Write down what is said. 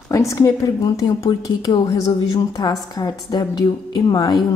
Antes que me perguntem o porquê que eu resolvi juntar as cartas de abril e maio.